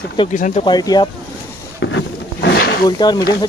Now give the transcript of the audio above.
सकते हो किसान तो क्वालिटी आप गोल्टा और मीडियम।